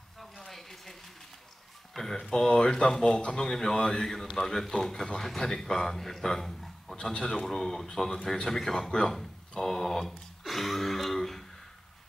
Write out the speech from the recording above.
처음 영화 얘기를 제일 네, 일단 뭐 감독님 영화 얘기는 나중에 또 계속 할 테니까 일단 뭐 전체적으로 저는 되게 재밌게 봤고요.